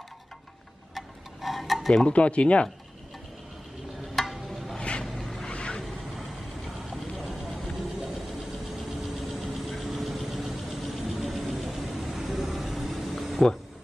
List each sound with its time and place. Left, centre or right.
0.9 s tick-tock: centre
2.0 s speech: left
4.1 s a sound: centre
4.7 s vehicle: left
5.0 s vehicle: centre
5.4 s a sound: left
6.9 s vehicle: centre
8.7 s vehicle: centre